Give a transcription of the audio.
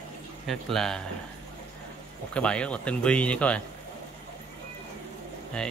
Rất là một cái bẫy rất là tinh vi nha các bạn. Đấy.